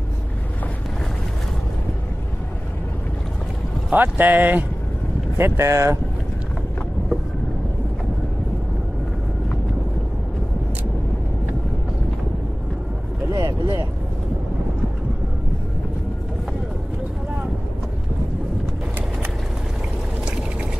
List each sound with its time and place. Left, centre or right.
3.9 s speech: right
5.4 s speech: right
13.3 s vehicle: right